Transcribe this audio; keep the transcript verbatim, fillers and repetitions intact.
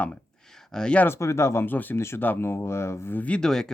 Е, Я розповідав вам зовсім нещодавно е, в відео, яке